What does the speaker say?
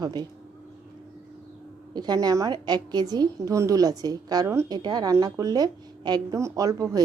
হবে। এখানে আমার 1 কেজি ধুন্দুল আছে, কারণ এটা রান্না করলে একদম অল্প হয়ে।